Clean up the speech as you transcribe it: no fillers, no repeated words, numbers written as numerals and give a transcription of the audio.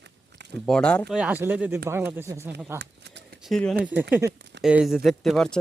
Border. ওই আসলে যদি বাংলাদেশ আছে না সিঁড়ি বানাইছে। এই যে দেখতে পাচ্ছেন।